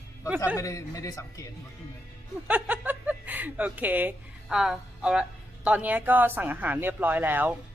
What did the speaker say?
เราแทบไม่ได้สังเกตรถเลย โอเค เอาละ ตอนนี้ก็สั่งอาหารเรียบร้อยแล้ว